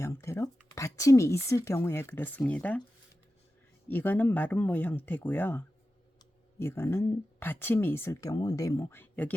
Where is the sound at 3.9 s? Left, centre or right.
Centre.